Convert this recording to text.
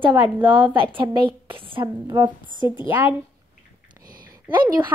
And lava to make some obsidian. Then you